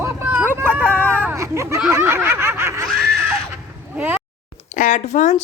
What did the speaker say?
Advance.